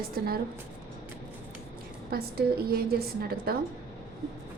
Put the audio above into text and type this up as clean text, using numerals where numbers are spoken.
చేస్తున్నారు? ఫస్ట్ ఈ ఏంజల్స్ని అడుగుతాం.